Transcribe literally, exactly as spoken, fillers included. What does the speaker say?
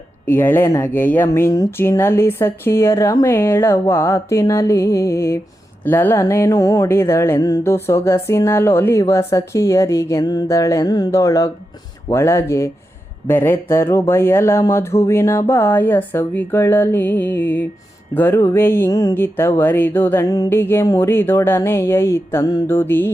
ಎಳೆನಗೆಯ ಮಿಂಚಿನಲಿ ಸಖಿಯರ ಮೇಳವಾತಿನಲಿ ಲಲನೆ ನೋಡಿದಳೆಂದು ಸೊಗಸಿನಲೊಲಿವ ಸಖಿಯರಿಗೆಂದಳೆಂದೊಳ ಒಳಗೆ ಬೆರೆತರು ಬಯಲ ಮಧುವಿನ ಬಾಯ ಸವಿಗಳಲಿ. ಗರುವೆ ಇಂಗಿತವರಿದು ದಂಡಿಗೆ ಮುರಿದೊಡನೆಯೈ ತಂದು.